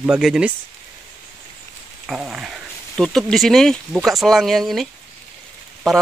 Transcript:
Berbagai jenis. Tutup di sini, buka selang yang ini.